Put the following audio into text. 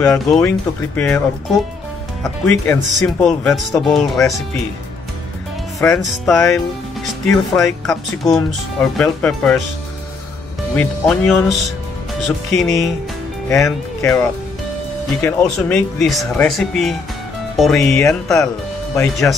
We are going to prepare or cook a quick and simple vegetable recipe. French style stir-fry capsicums or bell peppers with onions, zucchini, and carrot. You can also make this recipe oriental by just